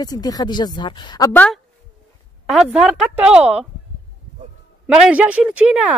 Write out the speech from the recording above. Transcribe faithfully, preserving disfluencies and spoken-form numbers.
تدي خديجة الزهر. أبا هاد الزهر قطعوه ما غيرجعش لتينا.